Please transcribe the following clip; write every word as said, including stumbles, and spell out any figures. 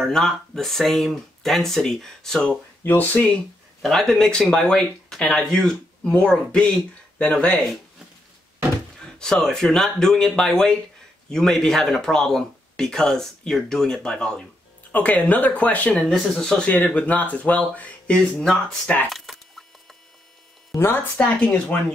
Are not the same density. So you'll see that I've been mixing by weight and I've used more of B than of A. So if you're not doing it by weight, you may be having a problem because you're doing it by volume. Okay, another question, and this is associated with knots as well, is knot stacking. Knot stacking is when